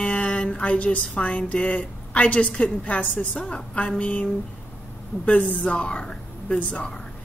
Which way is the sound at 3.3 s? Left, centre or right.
Centre.